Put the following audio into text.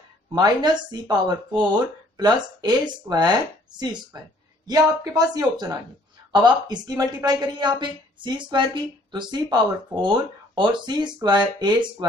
minus c power 4 plus a square c square. ये आपके पास ये ऑप्शन आ गया। अब आप इसकी मल्टीप्लाई करिए यहाँ पे सी स्क्वायर की, तो सी पावर 4 और c square a square।